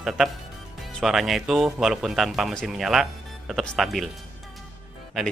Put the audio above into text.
Tetap suaranya itu walaupun tanpa mesin menyala tetap stabil. Nah, di